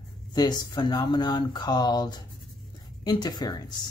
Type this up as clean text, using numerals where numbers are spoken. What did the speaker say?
This phenomenon called interference.